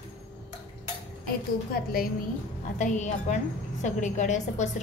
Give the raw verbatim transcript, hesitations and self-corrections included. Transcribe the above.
हे तूप घातलंय मी. आता हे आपण सगळीकडे असं पसरवून.